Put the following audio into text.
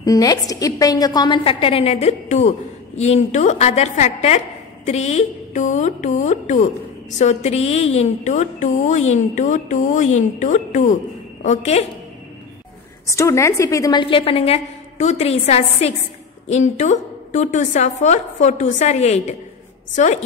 Next இப்போ இங்க common factor என்னது? 2 into other factor 3 2 2 2. So 3 into 2 into 2 into 2. Okay students, இப்போ இது multiply பண்ணுங்க. 2 3 are 6 into 2 2 are 4, 4 2 are 8. So.